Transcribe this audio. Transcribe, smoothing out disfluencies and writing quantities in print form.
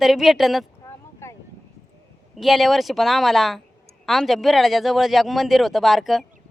तरी भेटनच. गेल्या वर्षी पण आम्हाला आमच्या बिराडाच्या जवळ जे एक मंदिर होतं बारकं.